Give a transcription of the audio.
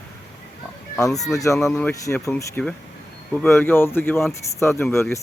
Anısını canlandırmak için yapılmış gibi. Bu bölge olduğu gibi antik stadyum bölgesi.